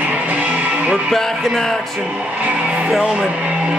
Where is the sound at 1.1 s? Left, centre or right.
Centre.